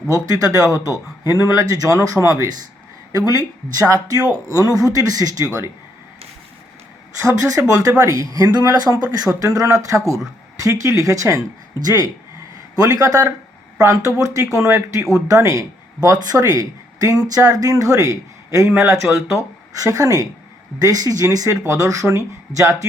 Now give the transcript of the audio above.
বক্তৃতা দেওয়া হতো, হিন্দু মেলার যে জনসমাবেশ, এগুলি জাতীয় অনুভূতির সৃষ্টি করে। সবশেষে বলতে পারি, হিন্দু মেলা সম্পর্কে সত্যেন্দ্রনাথ ঠাকুর ঠিকই লিখেছেন যে কলিকাতার প্রান্তবর্তী কোনো একটি উদ্যানে বৎসরে 3-4 দিন ধরে এই মেলা চলত। সেখানে দেশি জিনিসের প্রদর্শনী, জাতীয়।